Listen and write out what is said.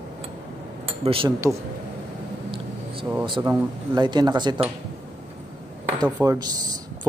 Version 2. So sobrang lighten na kasi ito. Ito forged.